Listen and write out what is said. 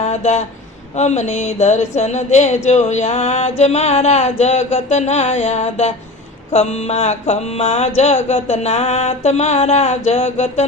આધાર, અમને દર્શન દેજો યાજ મારા જગતના આધાર. ખમ્મા ખમ્મા જગતનાથ મારા જગત.